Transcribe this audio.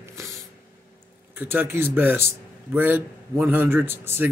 Kentucky's Best Red 100 cigarette.